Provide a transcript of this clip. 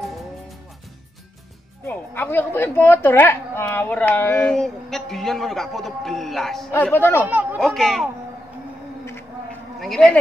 Yo, aku ya kepengin foto rek. Ngawur ae. Oh, ket biyen mau gak foto belas. Eh, foto no. Oke. Nang kene.